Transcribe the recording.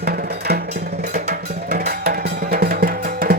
(no speech)